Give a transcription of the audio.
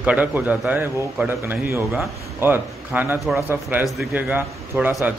कड़क हो जाता है, वो कड़क नहीं होगा और खाना थोड़ा सा फ्रेश दिखेगा, थोड़ा सा।